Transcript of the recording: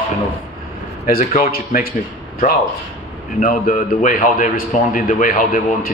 As a coach, it makes me proud. You know, the way how they responded, the way how they wanted.